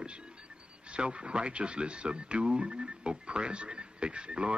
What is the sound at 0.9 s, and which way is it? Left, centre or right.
Speech, right.